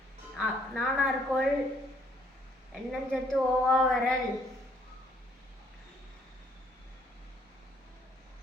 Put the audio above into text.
நாணார்கொல் என்னஞ்சத்து ஓவா வெரல்.